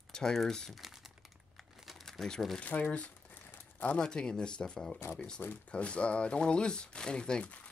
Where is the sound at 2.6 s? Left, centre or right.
Left.